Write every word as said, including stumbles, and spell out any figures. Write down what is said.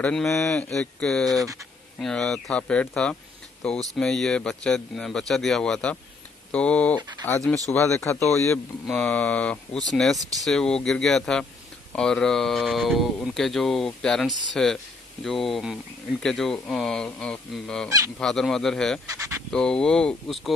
Garden में एक था पेड़ था, तो उसमें ये बच्चा बच्चा दिया हुआ था। तो आज मैं सुबह देखा तो ये उस नेस्ट से वो गिर गया था और उनके जो पेरेंट्स है, जो इनके जो फादर मदर है, तो वो उसको।